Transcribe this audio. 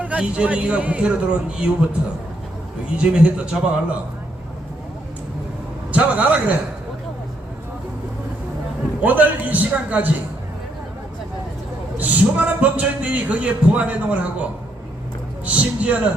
이재명이가 국회로 들어온 이후부터 이재명 했다 잡아갈라. 잡아가라 그래. 오늘 이 시간까지 수많은 법조인들이 거기에 부안해동을 하고 심지어는.